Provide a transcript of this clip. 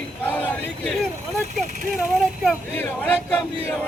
வீர வணக்கம், வீர வணக்கம், வீர வணக்கம், வீர.